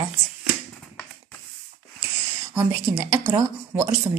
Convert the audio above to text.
هون بحكي لنا اقرأ وارسم.